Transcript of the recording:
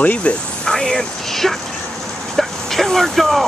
Believe it. I am Shut the Killer Dog.